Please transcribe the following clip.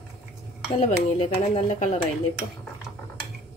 നല്ല ഭംഗിയില്ലേ കാണാൻ? നല്ല കളറായില്ലേ ഇപ്പോൾ?